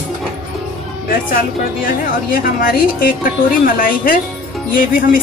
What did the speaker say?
Gas चालू कर दिया है और ये हमारी एक कटोरी मलाई है, ये भी हम।